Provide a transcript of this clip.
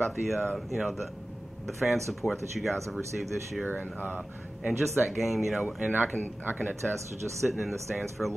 About the you know, the fan support that you guys have received this year, and just that game, you know, and I can attest to just sitting in the stands for a little.